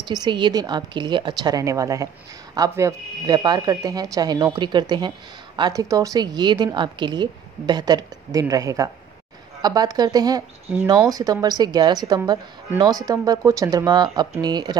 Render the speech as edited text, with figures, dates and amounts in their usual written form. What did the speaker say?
से ये दिन आपके लिए अच्छा रहने वाला है। आप व्यापार करते हैं चाहे नौकरी करते हैं, आर्थिक तौर से ये दिन आपके लिए बेहतर दिन रहेगा। अब बात करते हैं 9 सितंबर से 11 सितंबर। 9 सितंबर को चंद्रमा अपनी